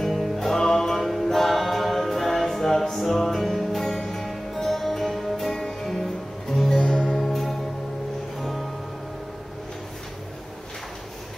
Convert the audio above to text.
อ่อนล้าและสับสน